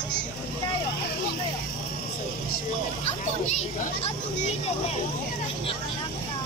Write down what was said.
あと2でね。